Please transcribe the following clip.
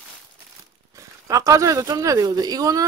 아까 전에도 좀 전에 되거든. 이거는.